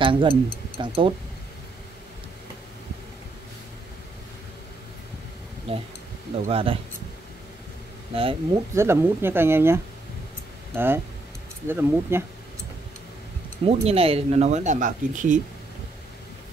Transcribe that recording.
Càng gần càng tốt. Đây, đầu vào đây. Đấy, mút rất là mút nhé các anh em nhé. Đấy, rất là mút nhé. Mút như này là nó mới đảm bảo kín khí.